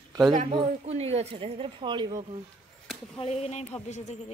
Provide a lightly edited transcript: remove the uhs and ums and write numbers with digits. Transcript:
ଆମ୍ବ କୁନି ଗଛଟା, ସେଥିରେ ଫଳିବ କଣ? ସେ ଫଳିବ କି ନାହିଁ ଭବିଷ୍ୟତ।